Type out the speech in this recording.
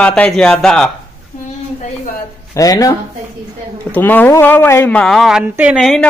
आता है ज्यादा। सही बात है ना। तुम हो वही माँ अंते नहीं ना।